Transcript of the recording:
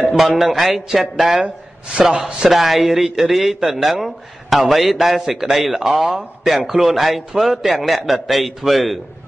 បុណ្យនឹងឯងចិត្តដែលស្រស់ស្រាយរីករាយទៅនឹងអ្វីដែលសេចក្តីល្អទាំងខ្លួនឯងធ្វើទាំងអ្នកដទៃធ្វើ។